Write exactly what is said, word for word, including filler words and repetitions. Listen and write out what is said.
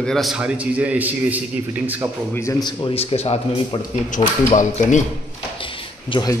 वगैरह सारी चीज़ें, एसी वेसी की फिटिंग्स का प्रोविजंस। और इसके साथ में भी पड़ती है छोटी बालकनी जो है।